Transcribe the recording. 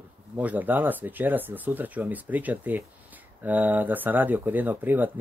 Možda danas, večeras ili sutra ću vam ispričati da sam radio kod jednog privatnika.